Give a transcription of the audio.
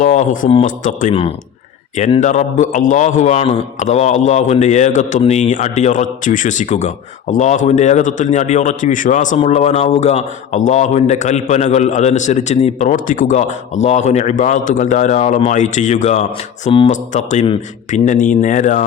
അല്ലാഹു സുമ്മസ്തഖിം, എന്റെ റബ്ബ് അള്ളാഹുവാണ്. അഥവാ അള്ളാഹുവിന്റെ ഏകത്വം നീ അടിയുറച്ച് വിശ്വസിക്കുക. അള്ളാഹുവിന്റെ ഏകത്വത്തിൽ നീ അടിയുറച്ച് വിശ്വാസമുള്ളവനാവുക. അള്ളാഹുവിന്റെ കൽപ്പനകൾ അതനുസരിച്ച് നീ പ്രവർത്തിക്കുക. അള്ളാഹുവിന്റെ ഇബാദത്തുകൾ ധാരാളമായി ചെയ്യുക. സുമ്മസ്തഖിം, പിന്നെ നീ.